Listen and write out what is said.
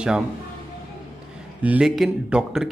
शाम, लेकिन डॉक्टर।